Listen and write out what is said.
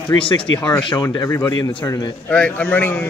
360 Hara shown to everybody in the tournament. All right, I'm running